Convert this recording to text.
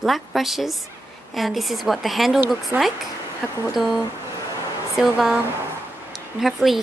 Black brushes, and this is what the handle looks like. Hakuhodo silver, and hopefully you